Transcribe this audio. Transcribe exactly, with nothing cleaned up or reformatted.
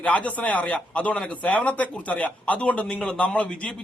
രാജ്യസ്നേഹം അറിയാം, അതുകൊണ്ട് എനിക്ക് സേവനത്തെ കുറിച്ച് അറിയാം. അതുകൊണ്ട് നിങ്ങൾ നമ്മളെ വിജയിപ്പിച്ചു.